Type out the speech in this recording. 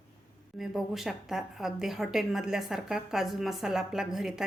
तुम्ही बघू शकता, अगदी हॉटेलमधल्यासारखा काजू मसाला आपला घरी तयार.